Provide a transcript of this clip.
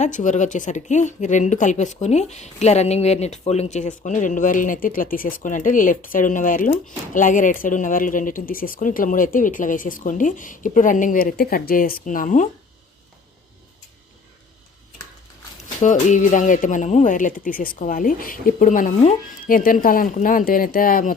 చివరిగా వచ్చేసరికి రెండు కలిపేసుకొని ఇట్లా రన్నింగ్ వైర్ని ఫోల్డింగ్ చేసేసుకొని రెండు వైర్లను అయితే ఇట్లా తీసేసుకొని, అంటే లెఫ్ట్ సైడ్ ఉన్న వైర్లు అలాగే రైట్ సైడ్ ఉన్న వైర్లు రెండింటిని తీసేసుకొని ఇట్లా మూడు అయితే ఇట్లా వేసేసుకోండి. ఇప్పుడు రన్నింగ్ వైర్ అయితే కట్ చేసుకుందాము. సో ఈ విధంగా అయితే మనము వైర్లు అయితే తీసేసుకోవాలి. ఇప్పుడు మనము ఎంత వెనకాలనుకున్నా అంతైతే.